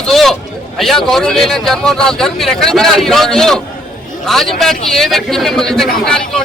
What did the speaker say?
అయ్యా గౌరవనీయులైన జగన్మోహన్ రాజు గారు, మీరు ఎక్కడ పోయినారు? ఈ రోజు రాజంపేటకి ఏ వ్యక్తి మిమ్మల్ని దగ్గరికి?